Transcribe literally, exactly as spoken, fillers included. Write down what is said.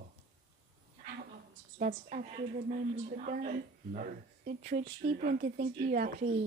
I don't know if I'm supposed to That's actually the name of the gun. Nice. It tricks people into thinking you actually.